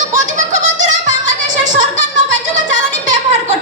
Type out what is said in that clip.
প্রতিপক্ষ বন্ধুরা, বাংলাদেশের সরকার নবায়নযোগ্য জ্বালানি ব্যবহার।